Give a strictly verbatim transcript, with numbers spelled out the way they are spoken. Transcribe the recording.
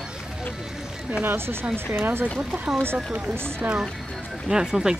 Yeah, no, it's the sunscreen. I was like, what the hell is up with this smell? Yeah, it smells like